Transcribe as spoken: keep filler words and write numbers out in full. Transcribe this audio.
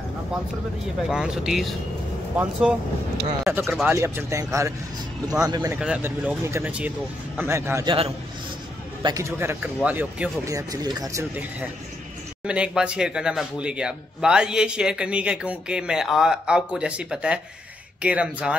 पाँच सौ रुपये तो ये। पाँच सौ तीस। पाँच सौ। हाँ तो करवा लिया, अब चलते हैं घर। दुकान पे मैंने कहा इधर व्लॉग नहीं करना चाहिए, तो अब मैं घर जा रहा हूँ। पैकेज वगैरह करवा लिया, ओके हो गया, अब चलिए घर चलते हैं। मैंने एक बात शेयर करना मैं भूल ही गया। बात ये शेयर करनी है क्योंकि मैं आ, आपको जैसे पता है कि रमज़ान।